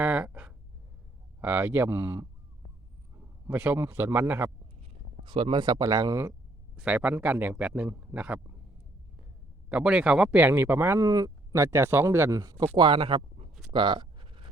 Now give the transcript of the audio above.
เยี่ยม มาชมสวนมันนะครับ สวนมันสำปะหลังสายพันธุ์ก้านแดง81นะครับ กับบริเขามาแปลงนี่ประมาณน่าจะ2 เดือนกว่าๆนะครับ ก็